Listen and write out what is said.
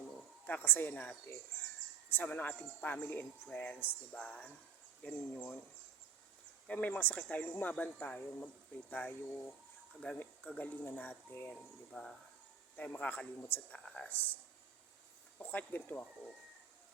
Kakasaya natin. Kasama ng ating family and friends, di ba? Ganun yun. Kaya may mga sakit tayo, lumaban tayo, mag-pray tayo, kagalingan natin, di ba? Tayo makakalimot sa taas. O kahit ganito ako.